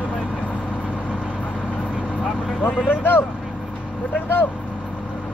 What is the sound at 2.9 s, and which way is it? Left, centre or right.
Speech, left.